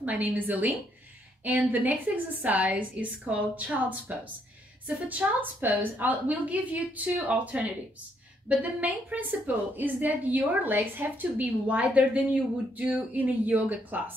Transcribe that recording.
My name is Alinne, and the next exercise is called Child's Pose. So for Child's Pose, I will give you two alternatives. But the main principle is that your legs have to be wider than you would do in a yoga class.